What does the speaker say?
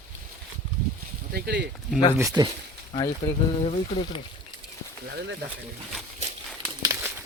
आता इकडे. मस्त दिसतंय. हा, इकडे इकडे इकडे इकडे. लागलं.